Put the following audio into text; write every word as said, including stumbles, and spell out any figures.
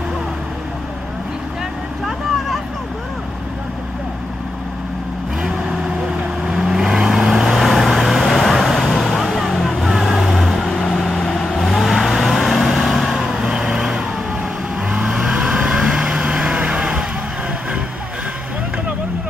جاده عوض کن، برو.